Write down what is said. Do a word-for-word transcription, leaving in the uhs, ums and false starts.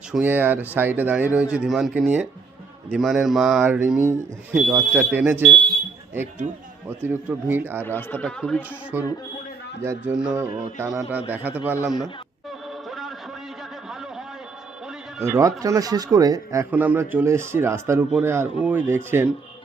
ছুঁয়ে আর সাইডে দাঁড়িয়ে রয়েছে ধীমানকে নিয়ে। ধীমানের মা আর রিমি রথটা টেনেছে। একটু অতিরিক্ত ভিড় আর রাস্তাটা খুবই সরু, যার জন্য টানাটা দেখাতে পারলাম না। রথ টানা শেষ করে এখন আমরা চলে এসেছি রাস্তার উপরে, আর ওই দেখছেন।